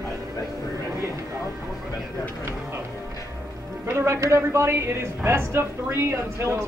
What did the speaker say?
For the record, everybody, it is best of three until